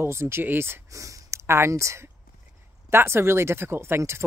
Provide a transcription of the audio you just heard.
Roles and duties. And that's a really difficult thing to